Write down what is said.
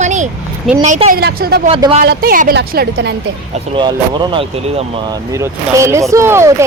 అని నిన్నైతే 5 లక్షలతో పోద్ది, వాళ్ళతో 50 లక్షలు అడుగుతాను అంతే. అసలు వాళ్ళు ఎవరో నాకు తెలియదమ్మా, మీరు వచ్చి నా మీద తెలుసు. పడుతున్నారు.